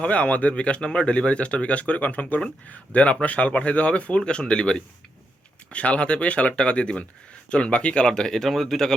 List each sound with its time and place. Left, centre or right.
0.0 s speech: left; by 9.0 s centre